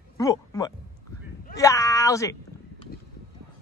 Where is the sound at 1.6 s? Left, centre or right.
Centre.